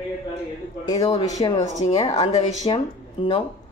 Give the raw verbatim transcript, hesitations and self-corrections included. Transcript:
ஏதோ ஒரு விஷயம் யோசிச்சிங்க, அந்த விஷயம் நோ.